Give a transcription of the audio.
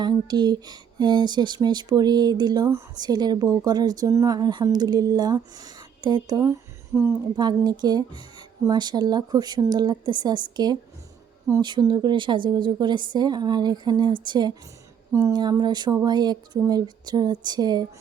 আংটি শেষমেশ পরিয়ে দিল ছেলের বউ করার জন্য, আলহামদুলিল্লাহ। তাই তো ভাগ্নিকে মাশাআল্লাহ খুব সুন্দর লাগতেছে আজকে, সুন্দর করে সাজুগুজু করেছে। আর এখানে হচ্ছে আমরা সবাই এক রুমের ভিতরে হচ্ছে।